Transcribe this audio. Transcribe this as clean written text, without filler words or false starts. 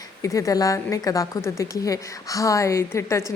इथे त्याला नाही का दाखवत होते की हे हाय, इथे टच.